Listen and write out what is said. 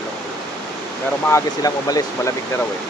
Pero maaga silang umalis, malamig na raw eh.